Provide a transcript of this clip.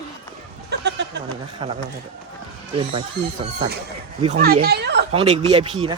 ตอนนี้นะคะเรากำลังจะ เดินไปที่สวนสัตว์วีของดีของเด็ก VIP นะ